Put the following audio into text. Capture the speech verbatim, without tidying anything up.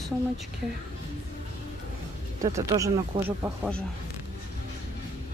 Сумочки. Вот это тоже на кожу похоже.